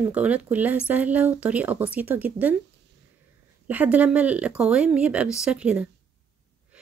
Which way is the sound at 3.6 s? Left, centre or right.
Centre.